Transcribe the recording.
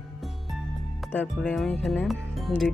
তারপরে আমি এখানে 2